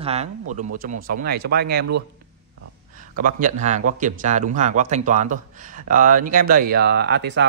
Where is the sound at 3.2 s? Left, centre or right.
Right.